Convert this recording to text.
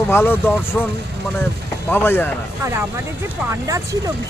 ভালো দর্শন মানে ভাবা যায় না। আর আমাদের যে পান্ডা ছিল।